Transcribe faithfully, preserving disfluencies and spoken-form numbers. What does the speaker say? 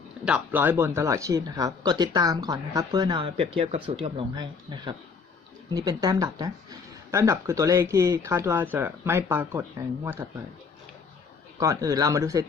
ดับร้อยบนตลอดชีพนะครับ กดติดตามก่อนนะครับ เพื่อนำมาเปรียบเทียบกับสูตรที่ผมลงให้นะครับ นี่เป็นแต้มดับนะ แต้มดับคือตัวเลขที่คาดว่าจะไม่ปรากฏในงวดถัดไป ก่อนอื่นเรามาดูสถิ